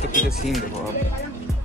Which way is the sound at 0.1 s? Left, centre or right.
Left.